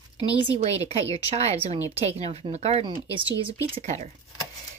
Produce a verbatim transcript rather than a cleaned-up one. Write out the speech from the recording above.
An easy way to cut your chives when you've taken them from the garden is to use a pizza cutter.